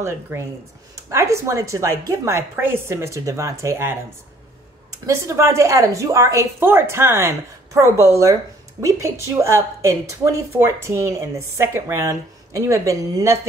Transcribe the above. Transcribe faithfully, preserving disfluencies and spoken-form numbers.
Collard greens. I just wanted to like give my praise to Mister Davante Adams. Mister Davante Adams, you are a four-time Pro Bowler. We picked you up in twenty fourteen in the second round, and you have been nothing.